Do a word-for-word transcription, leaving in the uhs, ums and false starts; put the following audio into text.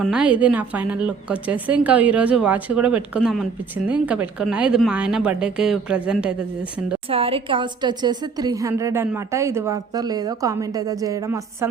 ఇది నా final look వచ్చేసి. ఇంకా ఈరోజు వాచ్ కూడా పెట్టుకుందాం అనిపించింది, ఇంకా పెట్టుకున్నా. ఇది మా ఆయన బర్త్డేకి ప్రజెంట్ అయితే చేసిండు. శారీ కాస్ట్ వచ్చేసి త్రీ హండ్రెడ్ అనమాట. ఇది వర్తో లేదో కామెంట్ అయితే చేయడం అస్సలు.